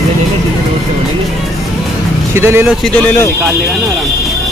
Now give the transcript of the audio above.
सीधे ले लो, सीधे ले लो, निकाल लेगा ना आराम से।